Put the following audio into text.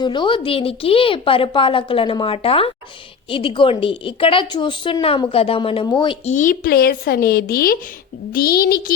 దీనికి పరిపాలకులు అనమాట. ఇదిగోండి ఇక్కడ చూస్తున్నాము కదా మనము, ఈ ప్లేస్ అనేది దీనికి.